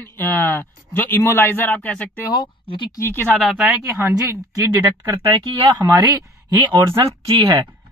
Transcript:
जो इमोलाइजर आप कह सकते हो, जो कि की के साथ आता है कि हाँ जी की डिटेक्ट करता है कि यह हमारी ही ओरिजिनल की है।